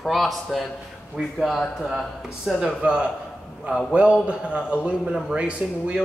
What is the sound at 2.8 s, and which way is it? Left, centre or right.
Speech, right.